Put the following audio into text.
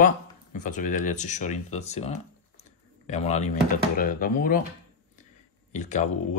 Qua vi faccio vedere gli accessori in dotazione. Abbiamo l'alimentatore da muro, il cavo.